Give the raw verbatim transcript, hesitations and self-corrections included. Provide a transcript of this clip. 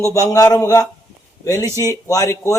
బంగారముగా వెలిసి వారి కోరి.